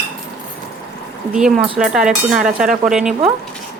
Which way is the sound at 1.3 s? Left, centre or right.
Centre.